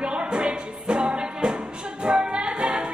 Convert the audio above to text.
Your bridges start again. Should burn them.